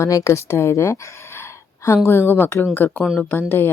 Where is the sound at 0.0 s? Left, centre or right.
Left.